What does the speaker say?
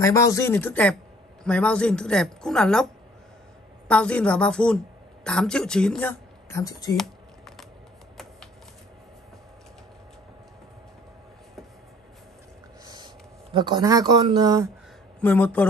Máy bao zin thì thức đẹp, máy bao zin thức đẹp, cũng là lốc. Bao zin và bao full, 8,9 triệu nhá, 8,9 triệu. Và còn hai con 11 Pro.